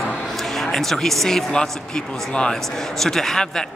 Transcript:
And so he saved lots of people's lives. So to have that